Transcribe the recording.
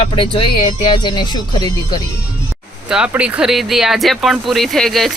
આપણે જોઈએ ત્યાં જઈને શું ખરીદી કરીએ. તો આપણી ખરીદી આજે પણ પૂરી થઈ ગઈ છે.